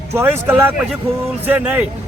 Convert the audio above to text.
24 કલાક પછી ખુલશે નહીં.